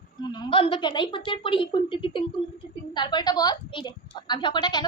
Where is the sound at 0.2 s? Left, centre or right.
Centre.